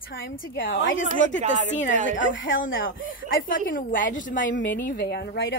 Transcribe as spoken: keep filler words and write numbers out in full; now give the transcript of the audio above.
Time to go. I just Oh my looked at the God, I'm scene. I was like, oh, hell no. I fucking wedged my minivan right up.